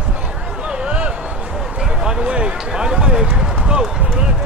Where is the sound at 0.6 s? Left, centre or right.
Centre.